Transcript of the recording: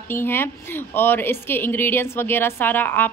हैं और इसके इंग्रेडिएंट्स वगैरह सारा आप।